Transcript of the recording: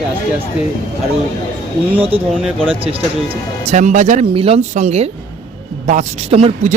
আস্তে আস্তে আরও উন্নত ধরনের করার চেষ্টা চলছে। শ্যামবাজার মিলন সংঘের 62তম পুজো।